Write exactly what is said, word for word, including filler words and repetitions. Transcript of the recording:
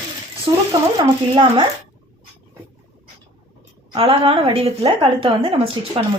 சுருக்கமும் நமக்கு இல்லாமல் அழகான வடிவத்தில் கழுத்தை வந்து நம்ம ஸ்டிச் பண்ண முடியும்.